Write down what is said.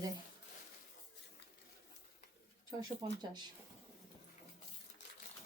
650।